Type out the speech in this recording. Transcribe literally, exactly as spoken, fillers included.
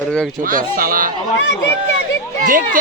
ছোটা। দেখতে।